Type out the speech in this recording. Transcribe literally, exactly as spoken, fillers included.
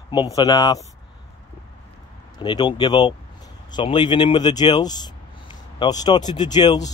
Month and a half, and he don't give up. So I'm leaving him with the Jills. Now I've started the Jills.